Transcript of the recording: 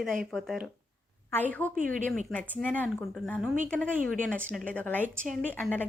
అయిపోతారు. I hope ఈ video మీకు నచ్చిందని అనుకుంటున్నాను. మీకు కనుక ఈ వీడియో నచ్చినట్లయితే ఒక లైక్ చేయండి. అండ్ అలాగే.